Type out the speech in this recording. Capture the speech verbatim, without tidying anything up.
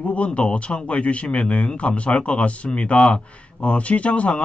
부분도 참고해 주시면 감사할 것 같습니다. 어, 시장 상황.